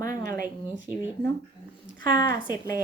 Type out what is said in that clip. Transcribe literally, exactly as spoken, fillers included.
มั่งอะไรอย่างนี้ชีวิตเนาะ ค่ะเสร็จแล้ว